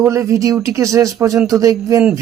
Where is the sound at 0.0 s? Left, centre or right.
Right.